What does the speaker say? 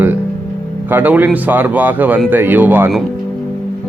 கடவுளின் சார்பாக வந்த யோவானும்.